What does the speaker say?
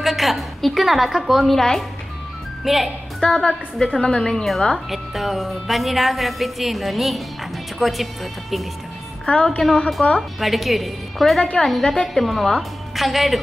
か。行くなら過去、未来？未来。スターバックスで頼むメニューは？バニラフラペチーノにチョコチップをトッピングしてます。カラオケのお箱は？ワルキューレ。これだけは苦手ってものは？考える。